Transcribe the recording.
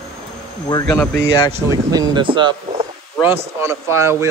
We're gonna be actually cleaning this up. Rust on a flywheel.